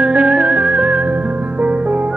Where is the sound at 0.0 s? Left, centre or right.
Right.